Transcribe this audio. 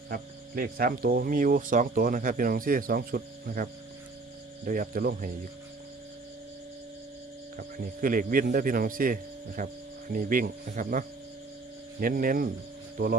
ครับเลข3ตัวมีอยู่2ตัวนะครับพี่น้องซี่2ชุดนะครับ เดี๋ยวอยากจะลงให้อีก ครับอันนี้คือเลขวิ่งได้อพี่น้องซี่นะครับอันนี้วิ่งนะครับเนาะ เน้นเน้นตัว